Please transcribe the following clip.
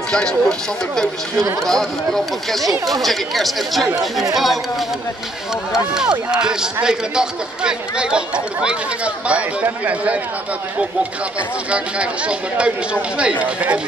Dijsselbloem, Sander Teunissen, Jurgen van der Haven, Bram van Kessel, Jerry Kers en Joe van de Bouw. 689, Greg Nederland voor de vereniging uit Maden. Die de leiding gaat uit de kopbocht, gaat achter zich aan krijgen Sander Teunissen op 2. Op